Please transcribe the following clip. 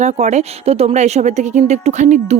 করে, তো তোমরা এসবের থেকে কিন্তু একটুখানি দূরে।